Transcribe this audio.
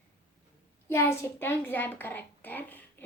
Gerçekten güzel bir karakter.